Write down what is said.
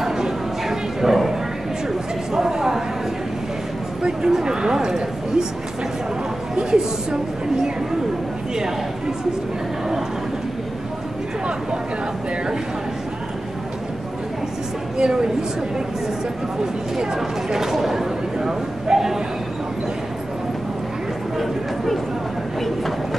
Go. I'm sure it was too small. But you know what? He is so immune. Yeah. He's a lot walking out there. He's just, you know, and he's so big, he's susceptible. He can't talk fast enough, you know?